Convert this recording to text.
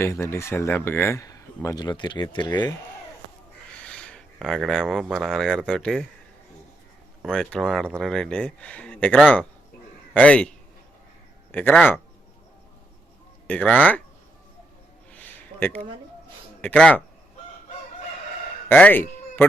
ఏందండి సెల్ దెబ్బగా మధ్యలో తిరిగి తిరిగి అక్కడేమో మా నాన్నగారితో మా ఇక్రమ్ ఆడుతున్నాడండి. ఇక్రమ్, ఏయ్ ఇక్రమ్, ఇక్రమ్, ఇక్రమ్, ఏయ్.